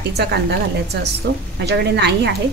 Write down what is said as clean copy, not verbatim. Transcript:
तिचा कांदा घालायचा असतो, माझ्याकडे नाही आहे.